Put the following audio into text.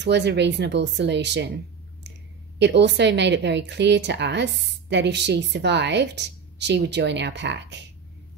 Was a reasonable solution. It also made it very clear to us that if she survived, she would join our pack.